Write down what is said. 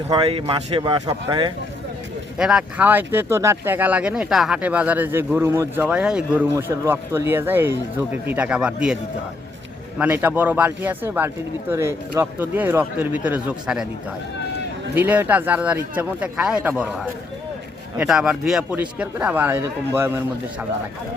হয় মাসে বা সপ্তাহে? এরা খাওয়াইতে তো না টাকা লাগে না, এটা হাটে বাজারে যে গরু মোষ জবাই হয়, এই গরু মোষের রক্ত নিয়ে যায়, এই জোকে কীটাকে আবার দিয়ে দিতে হয়। মানে এটা বড় বালতি আছে, বালতির ভিতরে রক্ত দিয়ে এই রক্তের ভিতরে জোক ছাড়িয়ে দিতে হয়। দিলে এটা যার যার ইচ্ছা মতো খায়, এটা বড় হয়। এটা আবার ধুইয়া পরিষ্কার করে আবার এরকম বয়ামের মধ্যে সাজা রাখতে হয়।